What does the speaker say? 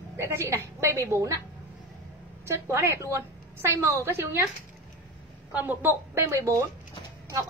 Đây các chị này, B14 ạ. Chất quá đẹp luôn. Size M các chị nhá. Còn một bộ B14. Ngọc.